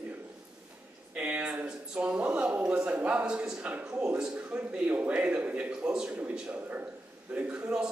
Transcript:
You. And so on one level, it's like, wow, this is kind of cool. This could be a way that we get closer to each other, but it could also